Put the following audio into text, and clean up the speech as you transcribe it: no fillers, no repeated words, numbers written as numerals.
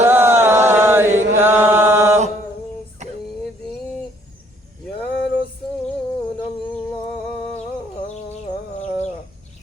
আলাইকা। সাইয়্যিদি ইয়া রাসূলুল্লাহ।